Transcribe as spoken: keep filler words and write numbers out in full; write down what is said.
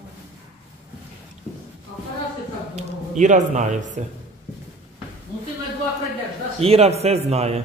Апарати так дорого. Іра знає все. Ну, ти на два прийдеш, да? Іра все знає.